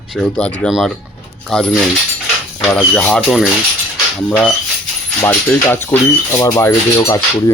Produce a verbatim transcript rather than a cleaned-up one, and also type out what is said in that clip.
সেহেতু আজকে আমার কাজ নেই, আবার আজকে হাটও নেই। আমরা বাড়িতেই কাজ করি, আবার বাইরে থেকেও কাজ করি।